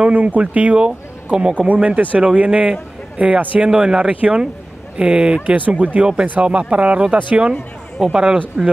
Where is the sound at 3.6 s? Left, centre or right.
Centre.